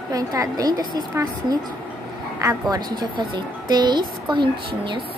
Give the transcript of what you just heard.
Vai entrar dentro desse espacinho aqui. Agora a gente vai fazer 3 correntinhas.